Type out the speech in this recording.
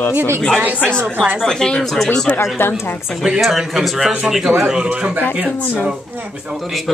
We have the exact same little plastic thing, but we put our thumbtacks in it. When your turn comes around, then you can throw it away. Come back in. So with